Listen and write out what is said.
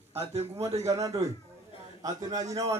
Atĩ ngumo ndĩigana ndũĩ, atĩ na nyina wa.